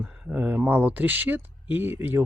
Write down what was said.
Мало тріщить і його.